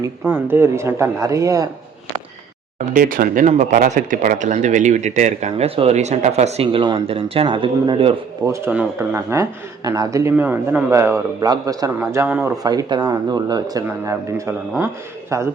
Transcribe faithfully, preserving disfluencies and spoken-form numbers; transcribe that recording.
இப்போ வந்து ரீசெண்டாக நிறைய அப்டேட்ஸ் வந்து நம்ம பராசக்தி படத்துலேருந்து வெளிவிட்டுட்டே இருக்காங்க. ஸோ ரீசெண்டாக ஃபஸ்ட் சிங்கிளும் வந்துருந்துச்சு. அண்ட் அதுக்கு முன்னாடி ஒரு போஸ்ட் ஒன்று விட்டுருந்தாங்க. அண்ட் அதுலேயுமே வந்து நம்ம ஒரு பிளாக் பஸ்டர் மஜாவான ஒரு ஃபைட்டை தான் வந்து உள்ளே வச்சுருந்தாங்க அப்படின்னு சொல்லணும். ஸோ அது.